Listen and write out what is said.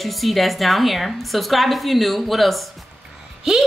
You see that's down here. Subscribe if you're new. What else? He